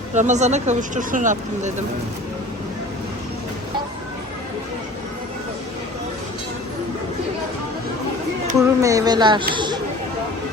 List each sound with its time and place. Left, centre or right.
0.1 s speech: right
8.5 s speech: centre
9.6 s chatter: centre